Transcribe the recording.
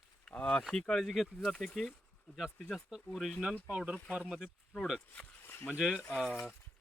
ही काळजी घेतली जाते की जास्तीत जास्त ओरिजिनल पावडर फॉर्ममध्ये प्रोडक्ट म्हणजे.